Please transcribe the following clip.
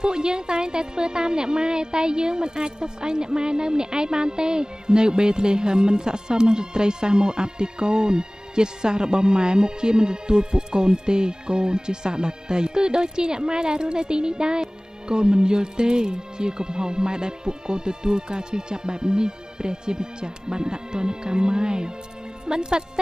ពួកយើងតែងតែធ្វើតាមអ្នកម៉ែតែយើងមិនអាចទុកឲ្យអ្នកម៉ែនៅម្នាក់ឯងបានទេ។ នៅបេធ្លេហឹមមិនស័ក្តិសមនឹងស្ត្រីសាសម៉ូអាប់ទេកូនជាតិសាសន៍របស់ម៉ែមុខជាមិនទទួលពួកកូនទេកូនជាសាសន៍ដទៃ គឺដូចជាអ្នកម៉ែដែលរស់នៅទីនេះដែរ។ កូនមិនយល់ទេជាកំហុសម៉ែដែលពួកកូនទទួលការឈឺចាប់បែបនេះព្រះជាម្ចាស់បានដាក់ទណ្ឌកម្មម៉ែ។ មិនពិត។